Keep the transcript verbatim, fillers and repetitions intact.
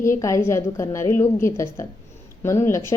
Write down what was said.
हे काळी जादू करणारे लोक घेत असतात. म्हणून लक्षात.